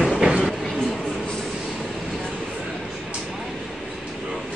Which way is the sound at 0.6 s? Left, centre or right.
Centre.